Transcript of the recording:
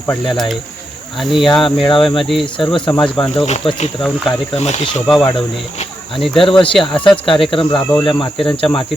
पडलेला आहे आणि या मेळाव्यामध्ये सर्व समाज बांधव उपस्थित राहून कार्यक्रमाची शोभा वाढवली आणि दरवर्षी असाच कार्यक्रम राबवल्या माथेरानच्या मातीत.